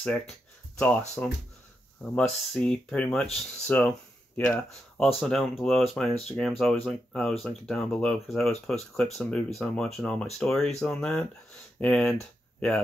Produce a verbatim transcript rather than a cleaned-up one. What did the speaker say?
Sick. It's awesome. A must see, pretty much. So yeah. Also down below is my Instagram's. Always link. I always link it down below because I always post clips of movies I'm watching, all my stories on that. And yeah.